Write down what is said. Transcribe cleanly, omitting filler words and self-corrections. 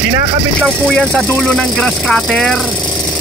Kinakabit lang po yan sa dulo ng grass cutter.